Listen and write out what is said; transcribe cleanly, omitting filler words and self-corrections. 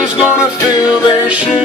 Who's gonna fill their shoes?